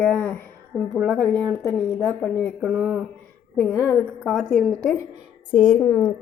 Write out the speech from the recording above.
என் புள்ள கல்யாணத்தை நீ தான் பண்ணி வைக்கணும் அப்படிங்க. அதுக்கு கார்த்தி இருந்துட்டு சரிங்க.